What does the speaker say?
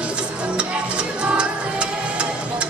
Go back to New Orleans.